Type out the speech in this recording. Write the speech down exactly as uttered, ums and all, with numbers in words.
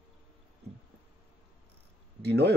Die neue